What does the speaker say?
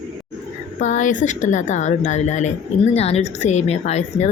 പായസം ഇഷ്ടമില്ലാത്ത ആരുണ്ടാവില്ല അല്ലേ? ഇന്ന് ഞാനൊരു സേമിയ പായസത്തിന്റെ.